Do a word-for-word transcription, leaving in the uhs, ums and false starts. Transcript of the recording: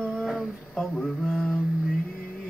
Arms all around me.